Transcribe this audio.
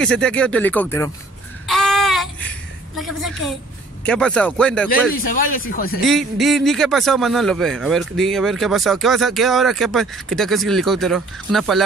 Se te ha quedado tu helicóptero? Lo que pasa es que... ¿Qué ha pasado? Cuenta, Leslie Ceballos y José. Di qué ha pasado, Manolo, pe. A ver, di, a ver qué ha pasado. ¿Qué pasa? ¿Qué ahora? ¿Qué te ha quedado sin helicóptero? Unas palabras.